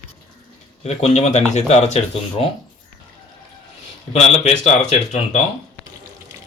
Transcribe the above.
இதை கொஞ்சமாக தண்ணி சேர்த்து அரைச்சி எடுத்து வந்துடும். இப்போ நல்லா பேஸ்ட்டாக அரைச்சி எடுத்துகிட்டு வந்துட்டோம்.